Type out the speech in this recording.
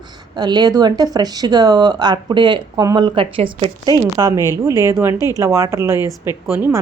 లేదు అంటే ఫ్రెష్గా అప్పుడే కొమ్మలు కట్ చేసి పెడితే ఇంకా మేలు. లేదు అంటే ఇట్లా వాటర్లో వేసి పెట్టుకొని.